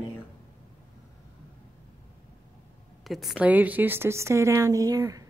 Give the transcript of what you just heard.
Did slaves used to stay down here?